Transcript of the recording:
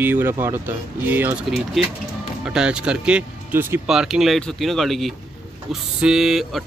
ये वाला पार्ट होता है, ये यहाँ से खरीद के अटैच करके जो इसकी पार्किंग लाइट्स होती है ना गाड़ी की, उससे।